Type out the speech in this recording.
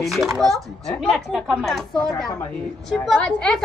Mimi nataka kama hii. Soda. Kama hii. Chipo kuku.